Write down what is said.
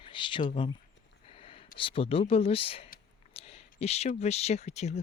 Що вам сподобалось і що б ви ще хотіли.